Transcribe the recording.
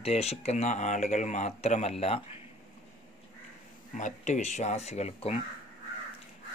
ഉദ്ദേശിക്കുന്ന ആളുകൾ മാത്രമല്ല, മറ്റു വിശ്വാസികൾക്കും.